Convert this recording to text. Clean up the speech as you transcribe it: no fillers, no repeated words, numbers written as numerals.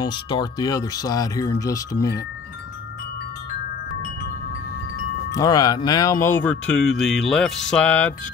I'll start the other side here in just a minute. All right, now I'm over to the left side. It's